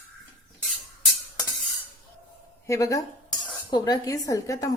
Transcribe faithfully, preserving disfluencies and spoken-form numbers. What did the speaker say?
हे बघा, खोबरा किस हलका.